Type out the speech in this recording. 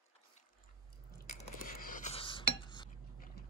(no speech)